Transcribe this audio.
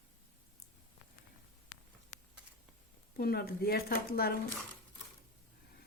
Bunlar da diğer tatlılarımız.